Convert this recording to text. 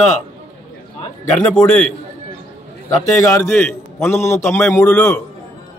గర్నపూడి రత్తయ్య గారిది 1993లో.